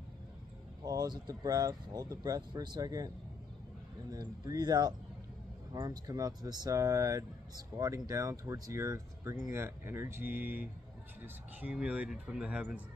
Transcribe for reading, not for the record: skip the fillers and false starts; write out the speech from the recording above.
Pause with the breath, hold the breath for a second, and then breathe out. Arms come out to the side, squatting down towards the earth, bringing that energy that you just accumulated from the heavens.